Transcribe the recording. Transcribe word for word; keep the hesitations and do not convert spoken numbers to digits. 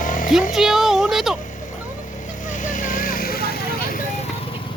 김지우 오늘도.